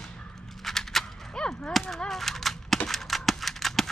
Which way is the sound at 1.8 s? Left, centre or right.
Centre.